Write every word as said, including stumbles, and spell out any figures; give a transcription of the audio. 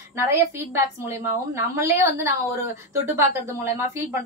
நிறைய ஃபீட்பேக்ஸ் மூலியமாவும் நம்மளே வந்து நம்ம ஒரு தொட்டு பாக்குறது மூலயமா ஃபீல் பண்றது.